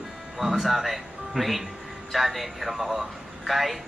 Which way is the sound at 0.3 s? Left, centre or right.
Centre.